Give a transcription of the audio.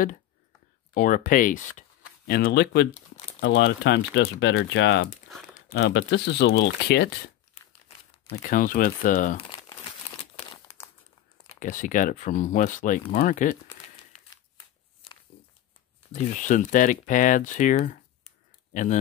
Or a paste. And the liquid a lot of times does a better job. But this is a little kit that comes with, I guess he got it from Westlake Market. These are synthetic pads here. And then